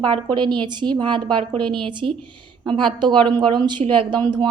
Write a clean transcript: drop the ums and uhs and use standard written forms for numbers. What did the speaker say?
বার করে নিয়েছি, ভাত বার করে নিয়েছি। ভাত তো গরম গরম ছিল, একদম ধোঁয়া।